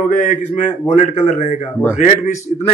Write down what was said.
हो गया, एक इसमें वॉलेट कलर रहेगा और रेट भी इतना।